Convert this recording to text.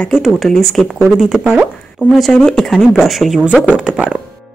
Totally skip করে দিতে পারো। তোমরা চাইলে এখানে ব্রাশের ইউজও করতে পারো।